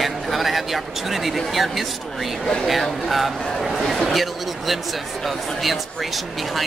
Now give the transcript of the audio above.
And I'm going to have the opportunity to hear his story and get a little glimpse of the inspiration behind.